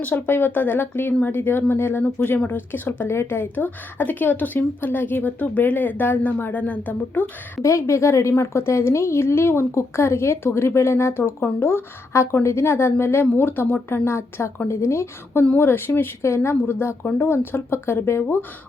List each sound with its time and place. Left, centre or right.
0.0 s speech: left
7.6 s a woman's voice: left